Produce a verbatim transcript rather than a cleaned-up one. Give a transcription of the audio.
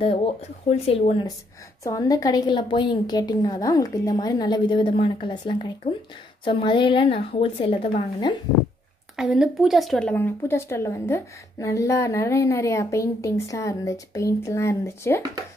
Wholesale owners. So அந்த கடைகளில் போய் நீங்கள் கேட்டிங்கன்னா தான் உங்களுக்கு இந்த மாதிரி நல்ல விதவிதமான கலர்ஸ்லாம் கிடைக்கும். ஸோ மதுரையில் நான் ஹோல்சேலில் தான் வாங்கினேன். அது வந்து பூஜா ஸ்டோரில் வாங்கினேன். பூஜா ஸ்டோரில் வந்து நல்லா நிறைய நிறையா பெயிண்டிங்ஸ்லாம் இருந்துச்சு, பெயிண்ட்லாம் இருந்துச்சு.